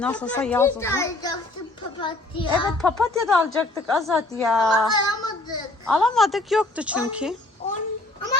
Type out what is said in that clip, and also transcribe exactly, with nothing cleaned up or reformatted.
Nasılsa yaz uzun. Alacaktık papatya. Evet, papatya da alacaktık Azat ya. Alamadık. Alamadık, yoktu çünkü. On, ama